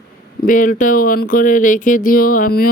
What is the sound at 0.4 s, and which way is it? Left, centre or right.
Speech, left.